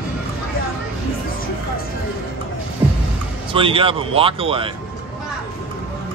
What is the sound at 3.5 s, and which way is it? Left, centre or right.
Speech, centre.